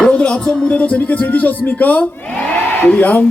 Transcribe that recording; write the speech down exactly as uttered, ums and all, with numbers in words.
여러분들 앞선 무대도 재밌게 즐기셨습니까? 우리 양.